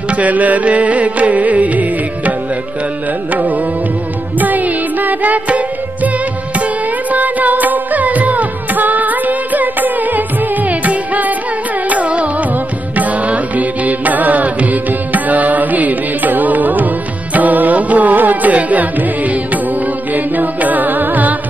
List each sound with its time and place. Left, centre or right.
0.1 s music: right
3.3 s music: right